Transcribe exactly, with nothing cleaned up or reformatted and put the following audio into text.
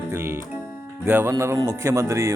ഗവർണറും മുഖ്യമന്ത്രിയും.